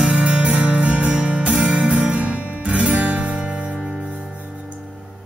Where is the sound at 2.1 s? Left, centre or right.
Right.